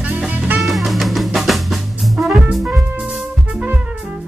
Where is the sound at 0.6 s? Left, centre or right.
Centre.